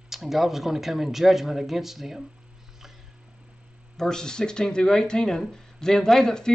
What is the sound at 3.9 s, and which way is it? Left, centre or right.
Speech, centre.